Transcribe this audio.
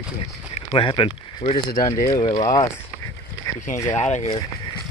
What happened? We're just a done deal. We're lost. We can't get out of here.